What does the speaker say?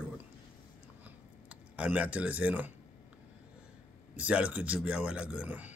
Road. And mi a tell yuh seh, yuh know, yuh see a likkle Jubby a while ago, yuh know.